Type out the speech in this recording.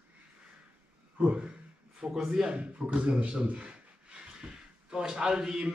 Puh. Fokussieren. Fokussieren, das stimmt. Für euch alle, die